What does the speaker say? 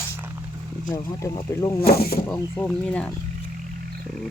แล้วเราจะเอาไปลงน้ำฟองโฟมมีน้ำ